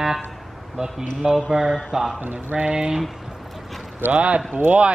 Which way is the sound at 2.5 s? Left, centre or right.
Right.